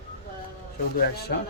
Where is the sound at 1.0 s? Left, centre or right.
Left.